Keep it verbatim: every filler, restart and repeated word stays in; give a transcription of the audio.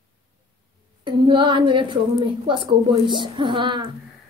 No, I know you're trolling me. Let's go, boys. Haha.